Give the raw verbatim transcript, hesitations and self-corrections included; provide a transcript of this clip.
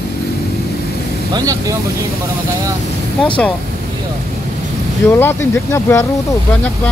Banyak dia yang bajunya kemarin sama saya. Mosok? Iya. Biola tindiknya baru tuh, banyak banget.